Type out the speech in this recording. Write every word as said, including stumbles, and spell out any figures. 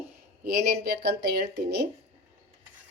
ಏನೇನು ಬೇಕಂತ ಹೇಳ್ತೀನಿ.